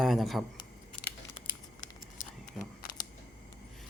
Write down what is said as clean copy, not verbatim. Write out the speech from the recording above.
ได้นะครับ